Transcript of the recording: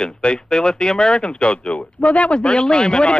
They let the Americans go do it. Well, that was the elite. What